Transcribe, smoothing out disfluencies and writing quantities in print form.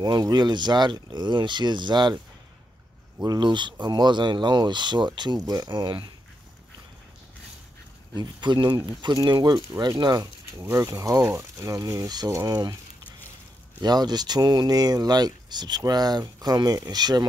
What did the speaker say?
One real exotic, the other she exotic. With a little, her muzzle ain't long, it's short too, but we putting in work right now. We working hard, you know what I mean? So y'all just tune in, like, subscribe, comment, and share my